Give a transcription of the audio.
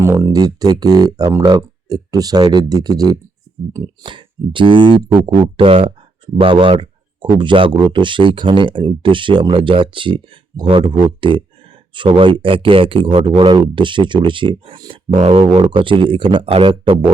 মন্দির থেকে আমরা একটু সাইডের দিকে যে যে পুকুরটা বাবার খুব জাগ্রত, সেইখানে উদ্দেশ্যে আমরা যাচ্ছি ঘট ভরতে। সবাই একে একে ঘট ভরার উদ্দেশ্যে চলেছি। বাবা বড় কাছে এখানে আর একটা বড়।